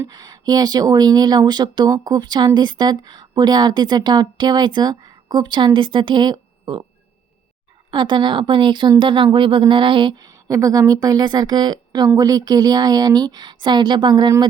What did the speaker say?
हे असे ओळीने लावू शकतो, खूप छान दिसतात. पुढे आरतीचं ताट ठेवायचं, खूप छान दिसतात हे. आता ना आपण एक सुंदर रांगोळी बघणार आहे. हे बघा, मी पहिल्यासारखं रांगोळी केली आहे आणि साईडला बांगड्यांमध्ये.